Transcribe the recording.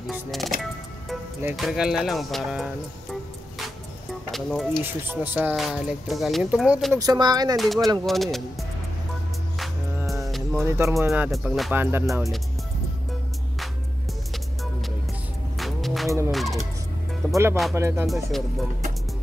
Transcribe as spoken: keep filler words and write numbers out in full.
This na yan. Electrical na lang para ano, para no issues na sa electrical. Yung tumutunog sa makina, hindi ko alam kung ano yun. Uh, monitor muna natin pag napaandar na ulit. Yung brakes. Okay naman brakes. Ito pala, papalitan to, sure ball.